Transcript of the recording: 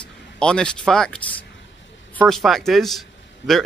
Honest facts. First fact is, there